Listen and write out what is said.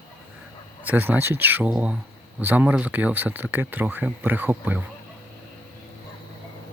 Це значить, що заморозок його все-таки трохи прихопив.